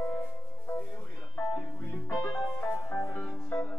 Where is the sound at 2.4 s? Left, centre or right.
Left.